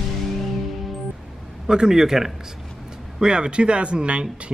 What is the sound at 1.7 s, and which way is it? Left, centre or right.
Speech, centre.